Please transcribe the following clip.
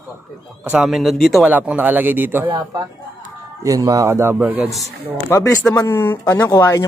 Kasama yun dito, wala pang nakalagay dito. Wala pa. Yun mga kadabarkads. Mabilis naman ano, kuhain.